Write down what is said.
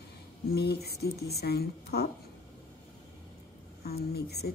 Makes the design pop and makes it